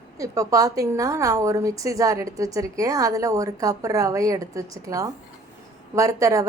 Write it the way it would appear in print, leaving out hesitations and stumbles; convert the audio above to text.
இப்போ பார்த்திங்கன்னா நான் ஒரு மிக்சி ஜார் எடுத்து வச்சுருக்கேன். அதில் ஒரு கப் ரவை எடுத்து வச்சுக்கலாம். வறுத்த ரவை.